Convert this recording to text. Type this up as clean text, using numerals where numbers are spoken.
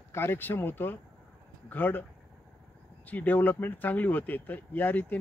कार्यक्षम होतं, घडची डेव्हलपमेंट चांगली होते. तर या रीतीने.